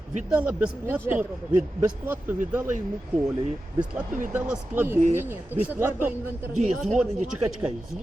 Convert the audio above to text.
Віддала безплатно, Бюджет робить. Безплатно віддала йому колії, безплатно віддала склади, Ні, тут все безплатно треба інвентаризувати, Ні, згоден, ні, чекай, чекай.